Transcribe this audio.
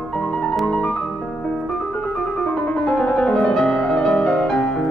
(no speech)